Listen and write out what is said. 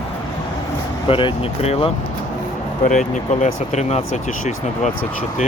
Передні крила, передні колеса 13,6 на 24.